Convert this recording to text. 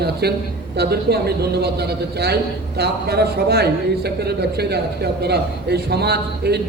আছেন, তাদেরকেও আমি ধন্যবাদ জানাতে চাই। তা আপনারা সবাই এই সেক্টরের ব্যবসায়ীরা আজকে আপনারা এই সমাজ এই।